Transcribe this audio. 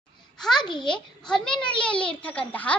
ಹಾಗೆಯೇ ಹೊನ್ನೇನಹಳ್ಳಿಯಲ್ಲಿ ಇರ್ತಕ್ಕಂತಹ.